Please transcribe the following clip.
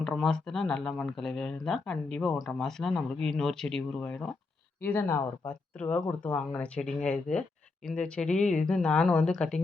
1.5 மாதத்துல நல்ல மண் கலவையாக இருந்தால் கண்டிப்பாக 1.5 மாதத்துல நம்மளுக்கு இன்னொரு செடி உருவாயிடும். இதை நான் ஒரு 10 ரூபா கொடுத்து வாங்கின செடிங்க இது. இந்த செடி இது நானும் வந்து கட்டிங்.